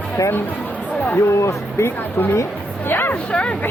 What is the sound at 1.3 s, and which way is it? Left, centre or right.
Speech, left.